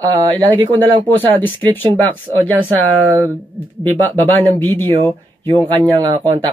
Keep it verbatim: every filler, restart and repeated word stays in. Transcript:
Uh, ilalagay ko na lang po sa description box o dyan sa baba, baba ng video yung kanyang uh, contact.